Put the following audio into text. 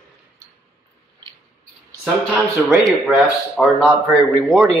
Sometimes the radiographs are not very rewarding.